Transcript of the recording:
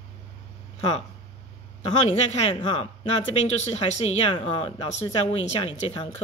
好，然后你再看哈，那这边就是还是一样哦，老师再问一下你这堂课。